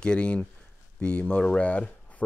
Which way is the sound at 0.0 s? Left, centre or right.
Centre.